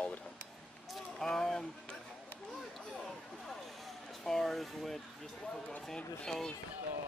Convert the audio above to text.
All the time. As far as with just the football team, it just shows.